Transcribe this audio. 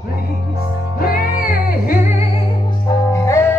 Please, please.